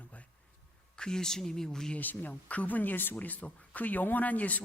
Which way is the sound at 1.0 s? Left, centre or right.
Centre.